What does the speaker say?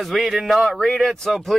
We did not read it, so please.